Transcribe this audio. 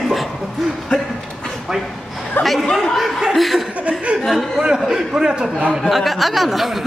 はい。はい。これはちょっとダメだ。あかんの。